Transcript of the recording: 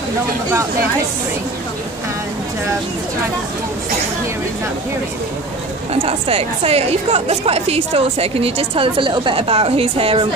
Knowing about their history and the type of walls that were here in that period. Fantastic. So there's quite a few stalls here. Can you just tell us a little bit about who's here and